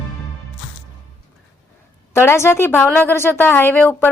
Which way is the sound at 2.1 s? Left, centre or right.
Left.